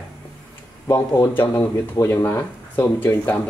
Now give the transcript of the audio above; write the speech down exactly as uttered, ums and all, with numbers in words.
បងប្អូនចង់ដឹងរបៀបធ្វើយ៉ាងណាសូមអញ្ជើញតាម។